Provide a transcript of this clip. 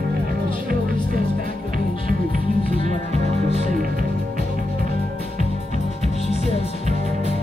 But she always stares back at me and she refuses what I have to say to her. She says,